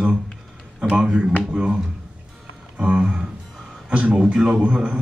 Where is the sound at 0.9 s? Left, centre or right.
Right.